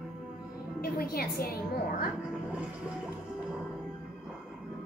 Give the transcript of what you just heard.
If we can't see any more.